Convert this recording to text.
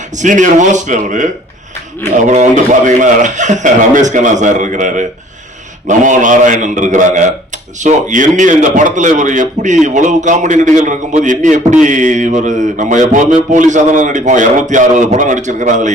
Senior most அவரு. அப்புறம் வந்து பாத்தீங்கன்னா ரமேஷ் கண்ணா சார் இருக்கிறாரு, நமோ நாராயணன் இருக்கிறாங்க. ஸோ என்னி இந்த படத்துல இவர் எப்படி இவ்வளவு காமெடி நடிகர் இருக்கும்போது என்னி எப்படி இவர், நம்ம எப்போதுமே போலீஸாக தானே நடிப்போம். 260 படம் நடிச்சிருக்கிறோம், அதுல.